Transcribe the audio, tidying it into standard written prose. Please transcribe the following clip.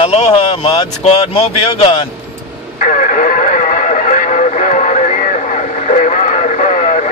Aloha, Mod Squad Mobile gone.